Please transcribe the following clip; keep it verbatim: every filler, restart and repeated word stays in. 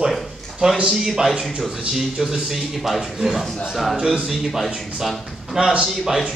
同学 C 一百取九十七，就是 C 一百取多少？三。就是 C 一百取三。那 C 一百取。